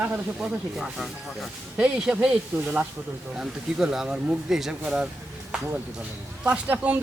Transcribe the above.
1885 টাকা। সেই হিসাব সেই একটু হলো লাস্ট পর্যন্ত। আমি তো কি করলাম, আমার মুখ দিয়ে হিসাব করার মোবাইল তো পারলাম না। 5টা কম।